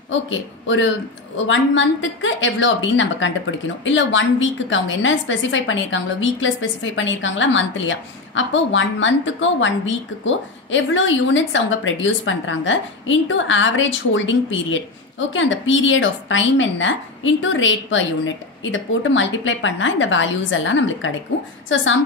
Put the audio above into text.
Okay, ஒரு one மந்த்துக்கு எவ்வளோ அப்படின்னு நம்ம கண்டுபிடிக்கணும். இல்லை ஒன் வீக்குக்கு அவங்க என்ன ஸ்பெசிஃபை பண்ணியிருக்காங்களோ, வீக்கில் ஸ்பெசிஃபை பண்ணியிருக்காங்களா, மந்த்லியா? அப்போ ஒன் மந்த்துக்கோ ஒன் வீக்குக்கோ எவ்வளோ யூனிட்ஸ் அவங்க ப்ரொடியூஸ் பண்ணுறாங்க into average holding period. Okay, அந்த period of time என்ன into rate per unit. இதை போட்டு மல்டிப்ளை பண்ணால் இந்த வேல்யூஸ் எல்லாம் நம்மளுக்கு கிடைக்கும். So some.